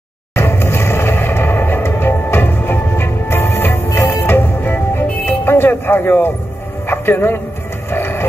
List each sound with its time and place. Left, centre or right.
0.4 s music: left
6.9 s speech: left
7.9 s a sound: left